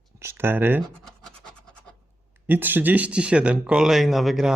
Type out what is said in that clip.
4 i 37. Kolejna wygrana.